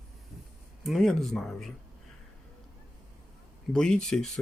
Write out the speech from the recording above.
Ну, я не знаю вже. Боїться і все.